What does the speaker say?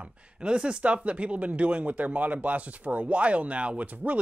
And this is stuff that people have been doing with their modded blasters for a while now. What's really